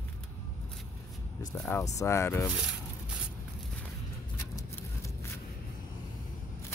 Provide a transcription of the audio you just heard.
It's the outside of it.